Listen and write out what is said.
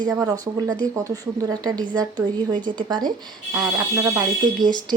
যাওয়া রসগোল্লা দিয়ে কত সুন্দর একটা ডিজার্ট তৈরি হয়ে যেতে পারে। আর আপনারা বাড়িতে গেস্ট